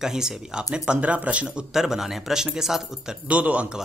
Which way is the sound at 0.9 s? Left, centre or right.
Right.